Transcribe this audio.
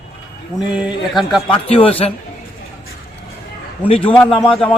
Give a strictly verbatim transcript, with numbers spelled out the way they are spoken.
উনি এখানকার প্রার্থী হয়েছেন। উনি জুমার নামাজ আমার।